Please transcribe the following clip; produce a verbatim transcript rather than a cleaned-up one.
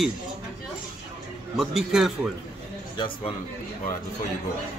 But be careful. Just one, alright, before you go.